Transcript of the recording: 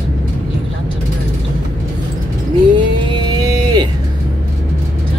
New London Road. Nee.